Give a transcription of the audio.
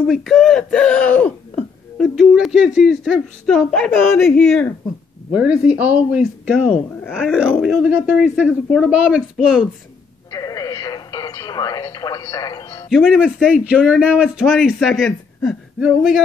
We gonna do? Dude, I can't see this type of stuff. I'm out of here. Where does he always go? I don't know. We only got 30 seconds before the bomb explodes. Detonation in T-minus 20 seconds. You made a mistake, Junior. Now it's 20 seconds. We gotta